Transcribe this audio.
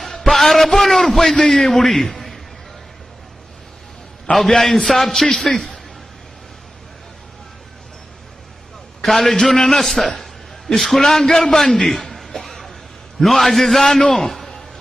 په اربونو روپۍ دی یې وړي. او بیا انصاف چیش دی؟ کالجونه نسته، اسکولان ګر بند دي. نو عزیزانو.